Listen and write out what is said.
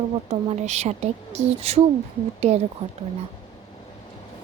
তোমাদের সাথে কিছু ভূতের ঘটনা।